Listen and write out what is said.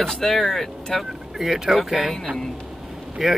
There at Tokane and yeah,